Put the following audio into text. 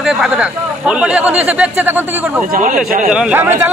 পাবে না। কোম্পানি যখন এসে বেচছে তখন তো কি করবো? আমরা।